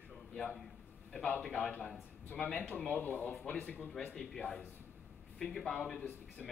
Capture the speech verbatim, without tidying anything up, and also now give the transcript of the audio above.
Yeah, about the guidelines. So my mental model of what is a good REST A P I is, think about it as X M